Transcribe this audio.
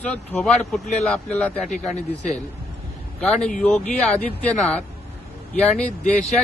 थोबाड फुटलेलं आपल्याला त्या ठिकाणी दिसेल, कारण योगी आदित्यनाथ यांनी देशा.